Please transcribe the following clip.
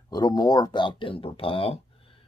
A little more about Denver Pyle.